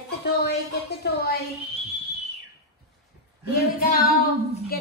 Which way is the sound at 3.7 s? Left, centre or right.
Left.